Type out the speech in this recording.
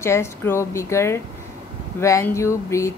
Chest grow bigger when you breathe.